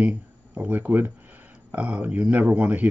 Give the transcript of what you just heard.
a liquid. You never want to heat